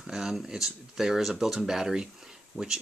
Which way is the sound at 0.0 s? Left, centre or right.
Centre.